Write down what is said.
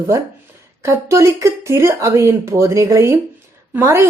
கத்தோலிக்க திரு அவையின் போதனைகளையும் மறை